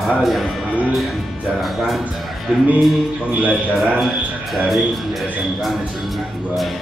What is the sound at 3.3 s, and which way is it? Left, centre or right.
Speech, right.